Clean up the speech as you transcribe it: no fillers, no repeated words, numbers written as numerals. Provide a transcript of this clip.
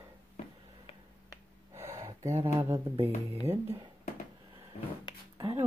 Got out of the bed. I don't.